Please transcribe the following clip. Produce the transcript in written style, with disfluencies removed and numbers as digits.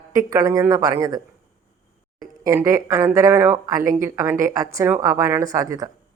തട്ടിക്കളഞ്ഞെന്നാ പറഞ്ഞത്. എന്റെ അനന്തരവനോ അല്ലെങ്കിൽ അവന്റെ അച്ഛനോ ആവാനാണ് സാധ്യത.